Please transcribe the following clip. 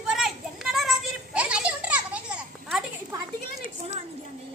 போற என்னடா ராஜீர்? அடிக்க இப்ப அடிக்கல, நீ போனா வாங்கிக்கிறாங்க.